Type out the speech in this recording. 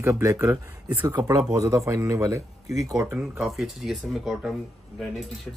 का black colour, इसका कपड़ा बहुत ज़्यादा फाइन होने वाला है क्योंकि कॉटन काफ़ी अच्छी GSM में cotton branded T shirt.